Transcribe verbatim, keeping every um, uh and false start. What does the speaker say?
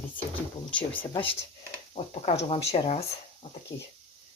Дивіться, який получився, бачите? От покажу вам ще раз. Отакий.